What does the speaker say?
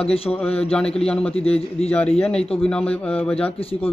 आगे जाने के लिए अनुमति दे दी जा रही है, नहीं तो बिना वजह किसी को।